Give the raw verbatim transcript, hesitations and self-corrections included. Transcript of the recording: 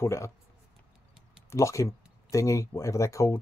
Call it a locking thingy, whatever they're called.